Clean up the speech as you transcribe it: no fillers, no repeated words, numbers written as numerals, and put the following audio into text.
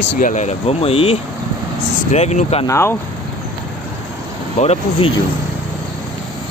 Isso, galera, vamos aí. Se inscreve no canal. Bora pro vídeo.